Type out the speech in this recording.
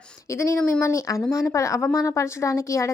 ఇది నేను మిమ్మల్ని అవమానపరచడానికి.